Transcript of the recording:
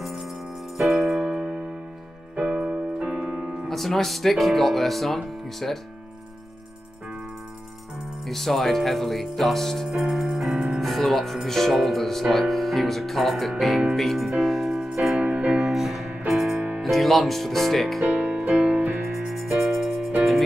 That's a nice stick you got there, son, he said. He sighed heavily. Dust flew up from his shoulders like he was a carpet being beaten. And he lunged for the stick.